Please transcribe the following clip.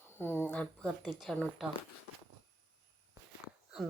അടുപ്പ് കത്തിച്ചാണ് കേട്ടോ.